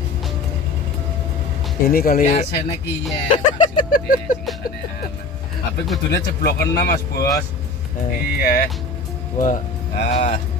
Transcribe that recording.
Ini kali Biasane kiye maksudnya sing arane anak. Tapi kudune ceblok kena, Mas Bos. Iya. Wah. Ah.